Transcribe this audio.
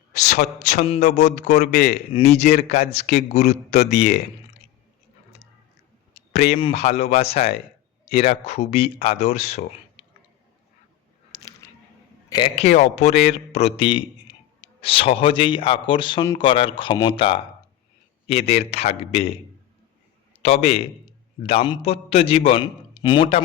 স্বচ্ছন্দ বোধ করবে নিজের কাজকে গুরুত্ব দিয়ে। প্রেম ভালোবাসায় এরা খুবই আদর্শ। একে অপরের প্রতি সহজেই আকর্ষণ করার ক্ষমতা এদের থাকবে। তবে দাম্পত্য জীবন মোটামুটি।